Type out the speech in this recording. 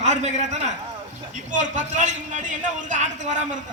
ஆடு மேய்க்கிறா தானே? இப்போ ஒரு 10 நாளைக்கு முன்னாடி என்ன ஊருக்கு ஆட்டத்துக்கு வராம இருந்த?